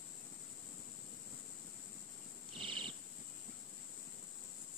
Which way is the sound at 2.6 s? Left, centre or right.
Centre.